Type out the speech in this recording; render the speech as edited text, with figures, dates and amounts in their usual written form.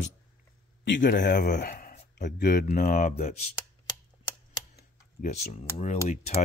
You got to have a good knob that's got some really tight.